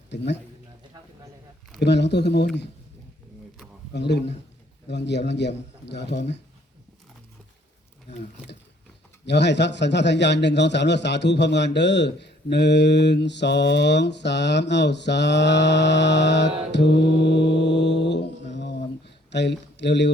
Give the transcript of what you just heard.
ถึงไหม ขึ้นมาลองตัวขึ้นมานี่ ระวังลื่นนะระวังเหยียบระวังเหยียบยาพอไหม เดี๋ยวให้สัญชาตญาณหนึ่งสองสามแล้วสาธุพร้อมกันเด้อหนึ่งสองสามเอาสาธุ เอา ให้เร็วๆ